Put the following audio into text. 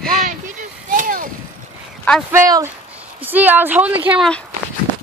Guys, you just failed. I failed. You see, I was holding the camera.